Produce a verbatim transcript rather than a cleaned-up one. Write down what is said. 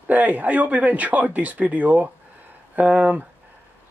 Hey, I hope you've enjoyed this video. Um,